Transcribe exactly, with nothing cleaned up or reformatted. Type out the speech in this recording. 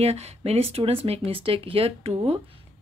Here many students make mistake here two.